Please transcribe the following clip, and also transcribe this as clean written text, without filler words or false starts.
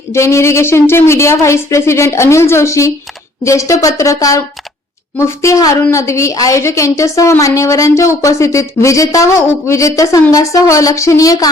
Jain इरिगेशनचे media vice president Anil Joshi, ज्येष्ठ पत्रकार मुफ्ती हारून नदवी, आयोजक यांच्यासह मान्यवरांच्या उपस्थितीत विजेता व उपविजेता संघासह लक्षणीय.